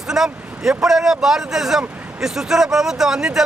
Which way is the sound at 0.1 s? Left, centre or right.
Centre.